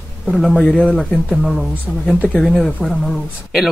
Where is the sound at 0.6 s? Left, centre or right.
Centre.